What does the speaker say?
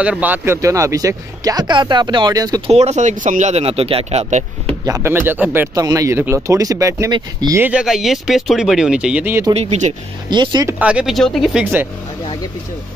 अगर बात करते हो ना अभिषेक, क्या क्या आता है अपने ऑडियंस को थोड़ा सा एक समझा देना तो क्या क्या आता है। यहाँ पे मैं जैसा बैठता हूँ ना, ये देख लो, थोड़ी सी बैठने में ये जगह, ये स्पेस थोड़ी बड़ी होनी चाहिए थी, ये थोड़ी पीछे, ये सीट आगे पीछे होती है कि फिक्स है? आगे पीछे।